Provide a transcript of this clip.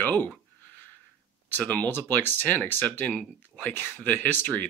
Go to the Multiplex 10, except in like the history.